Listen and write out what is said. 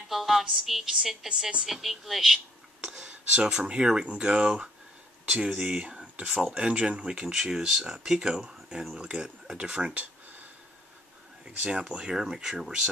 On speech synthesis in English. So from here we can go to the default engine. We can choose Pico, and we'll get a different example here. Make sure we're set.